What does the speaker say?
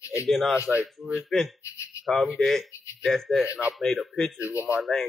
And then I was like, True Rich Benji. Call me that, that's that. And I made a picture with my name.